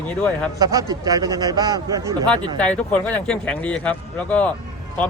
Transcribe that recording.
นี้ด้วยครับ สภาพจิตใจเป็นยังไงบ้างเพื่อนที่เหลือ สภาพจิตใจทุกคนก็ยังเข้มแข็งดีครับ แล้วก็พร้อม